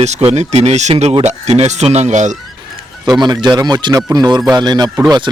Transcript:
చేసుకొని తినేసిండ్రు కూడా, తినేస్తున్నాం కాదు. సో మనకు జ్వరం వచ్చినప్పుడు, నోరు బాగాలేనప్పుడు అసలు.